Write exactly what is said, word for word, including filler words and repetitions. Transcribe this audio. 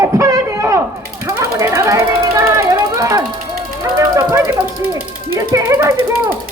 엎어야 돼요. 광화문에 나가야 됩니다, 여러분. 한 명도 빠짐없이 이렇게 해가지고.